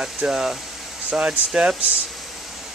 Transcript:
Got side steps.